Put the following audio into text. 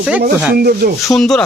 একটু, হ্যাঁ। সৌন্দর্য। সুন্দর।